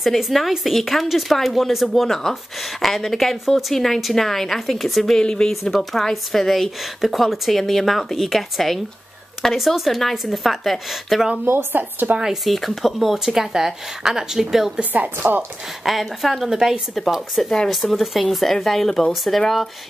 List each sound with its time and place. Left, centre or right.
0.0 s speech: centre
5.2 s speech: centre
5.5 s speech: centre
11.4 s speech: right
12.4 s speech: centre
14.8 s speech: right
15.1 s speech: right
15.8 s speech: centre
16.4 s speech: centre
17.6 s speech: centre